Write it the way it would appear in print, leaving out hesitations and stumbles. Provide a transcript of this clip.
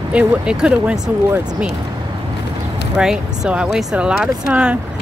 It could have went towards me, right? So I wasted a lot of time.